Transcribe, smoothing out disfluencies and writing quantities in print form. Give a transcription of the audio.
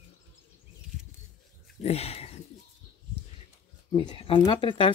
Mire, al no apretar